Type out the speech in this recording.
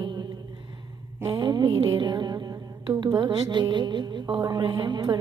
ऐ मेरे रब, तू बख्श दे और रहम।